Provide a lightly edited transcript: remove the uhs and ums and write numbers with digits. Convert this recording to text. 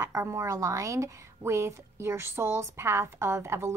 Are more aligned with your soul's path of evolution.